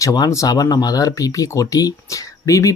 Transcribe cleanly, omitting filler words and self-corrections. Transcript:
Chavan, Sabanna Madar, PP Koti, BB.